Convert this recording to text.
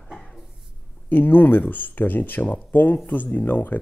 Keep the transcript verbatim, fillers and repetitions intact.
Inúmeros, que a gente chama pontos de não retorno.